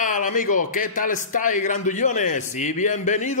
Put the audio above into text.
Amigo? ¿Qué tal estáis, grandullones? Y bienvenidos.